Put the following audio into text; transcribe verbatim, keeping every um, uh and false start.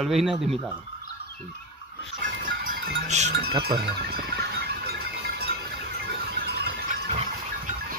Salveina de milagro. Sí. Capa.